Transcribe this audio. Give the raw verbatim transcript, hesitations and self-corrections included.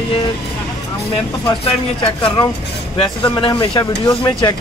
ये मैं तो फर्स्ट टाइम ये चेक कर रहा हूँ, वैसे तो मैंने हमेशा वीडियोस में चेक।